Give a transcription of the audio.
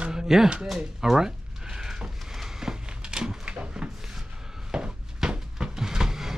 Yeah. All right.